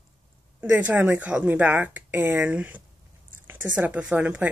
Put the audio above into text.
They finally called me back and to set up a phone appointment.